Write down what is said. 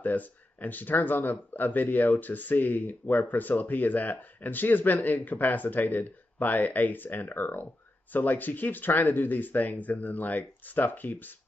This, and she turns on a video to see where Priscilla P is at, and she has been incapacitated by Ace and Earl. So, like, she keeps trying to do these things, and then, like, stuff keeps